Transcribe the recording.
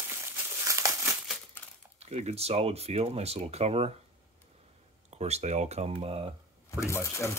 Got a good solid feel, nice little cover. Of course, they all come pretty much empty.